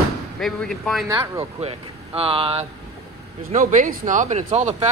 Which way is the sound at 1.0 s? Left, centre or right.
Centre.